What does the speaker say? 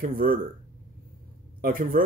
Converter. A converter.